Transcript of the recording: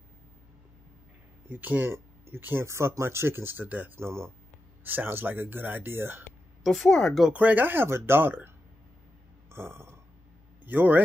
You can't fuck my chickens to death no more. Sounds like a good idea. Before I go, Craig, I have a daughter. Your